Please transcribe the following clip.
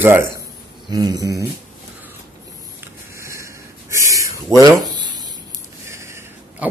Well, I